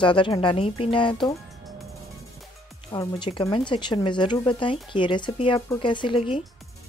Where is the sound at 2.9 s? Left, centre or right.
Centre.